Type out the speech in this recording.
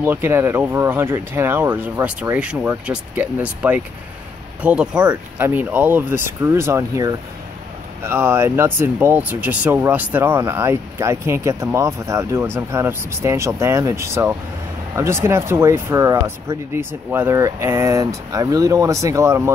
Looking at it over 110 hours of restoration work just getting this bike pulled apart. I mean, all of the screws on here, nuts and bolts are just so rusted on. I can't get them off without doing some kind of substantial damage. So I'm just gonna have to wait for some pretty decent weather, and I really don't want to sink a lot of money.